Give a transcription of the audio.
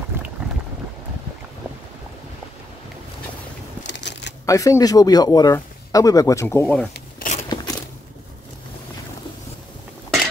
I think this will be hot water. I'll be back with some cold water.